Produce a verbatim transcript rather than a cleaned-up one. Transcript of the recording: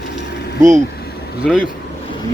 Був взрыв.